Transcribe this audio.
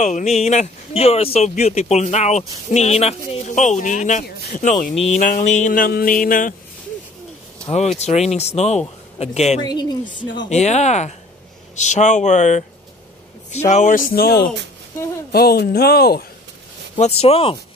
Oh, Nina, you're so beautiful now. Nina, oh, Nina, no, Nina, Nina, Nina. Oh, it's raining snow again. It's raining snow. Yeah. Shower. Shower snow. Oh no. What's wrong?